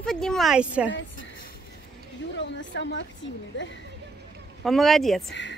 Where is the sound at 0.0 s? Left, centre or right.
Centre.